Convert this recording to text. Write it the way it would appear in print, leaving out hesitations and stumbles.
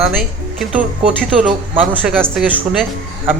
নেই, কিন্তু কথিত লোক মানুষের কাছ থেকে শুনে আমি।